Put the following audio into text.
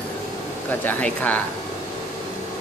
ก็จะให้ค่า